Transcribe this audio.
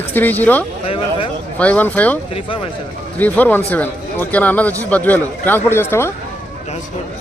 630 515 515 3417. 3417. ఓకేనా? అన్నది వచ్చేసి బద్వేలు. ట్రాన్స్పోర్ట్ చేస్తావా? ట్రాన్స్పోర్ట్.